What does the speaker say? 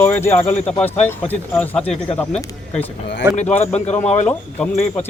હવે જે આગળની તપાસ થાય પછી સાચી હકીકત આપને કહી શકાય. કંપની દ્વારા જ બંધ કરવામાં આવેલો. કંપની પછી.